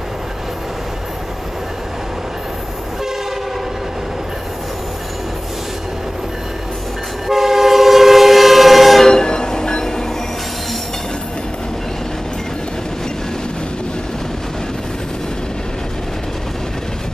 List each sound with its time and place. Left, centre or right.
7.2 s train: centre
9.0 s train: left